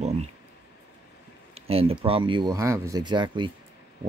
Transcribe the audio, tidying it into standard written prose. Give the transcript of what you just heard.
And the problem you will have is exactly